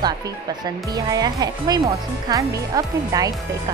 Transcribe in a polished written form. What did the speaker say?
काफ़ी पसंद भी आया है। वहीं मोहसिन खान भी अपनी डाइट पे।